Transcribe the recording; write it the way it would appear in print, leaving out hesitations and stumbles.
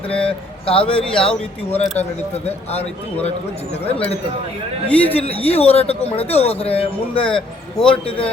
ಕಾವೇರಿ ಯಾವ ರೀತಿ ಹೋರಾಟ ನಡೀತದೆ, ಆ ರೀತಿ ಹೋರಾಟಗಳು ಜಿಲ್ಲೆಗಳಲ್ಲಿ ನಡೀತದೆ. ಈ ಜಿಲ್ಲೆ ಈ ಹೋರಾಟಕ್ಕೂ ಮಣಿದೇ ಹೋದರೆ ಮುಂದೆ ಕೋರ್ಟ್ ಇದೆ.